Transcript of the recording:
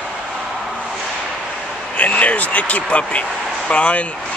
And there's Nicky Puppy behind.